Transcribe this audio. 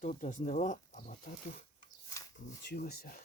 Тут знила, а батату получилося.